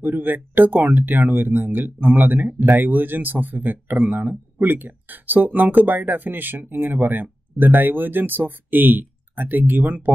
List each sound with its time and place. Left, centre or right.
0.0 s speech: right